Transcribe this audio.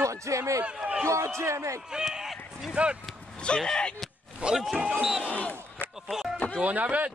Go on, Jamie! Go on, Jamie! Yes. Oh. Go on, Aaron!